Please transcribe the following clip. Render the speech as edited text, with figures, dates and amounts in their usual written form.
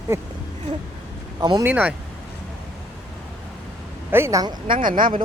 เอามุมนี้หน่อย เฮ้ยนั่งหันหน้าไป